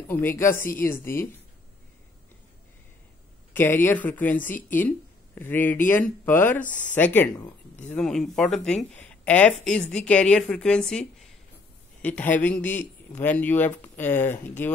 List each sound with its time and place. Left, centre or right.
0.4 s a man's voice: centre
3.5 s a man's voice: centre
6.6 s speech: left
7.0 s a man's voice: centre